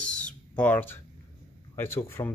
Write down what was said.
This part I took from